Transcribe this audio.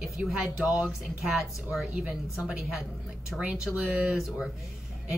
If you had dogs and cats, or even somebody had like tarantulas or